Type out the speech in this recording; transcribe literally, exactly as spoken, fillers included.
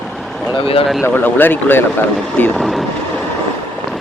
மழை பெய்தா நல்ல வெள்ளம். உளனிக்குள்ளே எல்லாம் பாருங்க எப்படி இருக்கும்.